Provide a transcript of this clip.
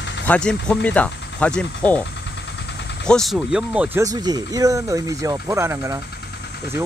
화진포입니다. 화진포. 호수, 연못, 저수지 이런 의미죠. 포라는 거는. 그래서.